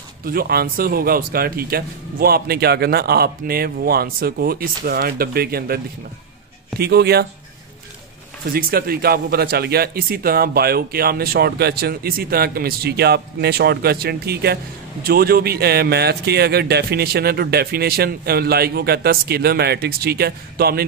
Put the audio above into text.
तो जो आंसर होगा उसका, ठीक है, वो आपने क्या करना, आपने वो आंसर को इस तरह डब्बे के अंदर लिखना। ठीक हो गया, फिजिक्स का तरीका आपको पता चल गया। इसी तरह बायो के आपने शॉर्ट क्वेश्चन, इसी तरह केमिस्ट्री के आपने शॉर्ट क्वेश्चन, ठीक है, जो जो भी मैथ के अगर डेफिनेशन है तो डेफिनेशन लाइक वो कहता है स्केलर मैट्रिक्स, ठीक है, तो आपने।